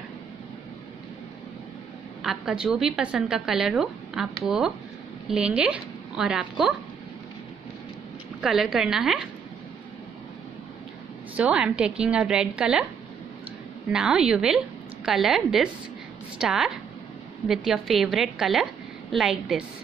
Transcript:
आपका जो भी पसंद का कलर हो आप वो लेंगे और आपको कलर करना है। So I am taking a red color. Now you will color this star with your favorite color like this.